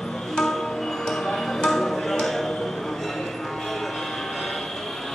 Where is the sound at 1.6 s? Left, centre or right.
Centre.